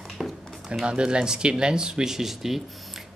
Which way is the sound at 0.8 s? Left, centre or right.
Centre.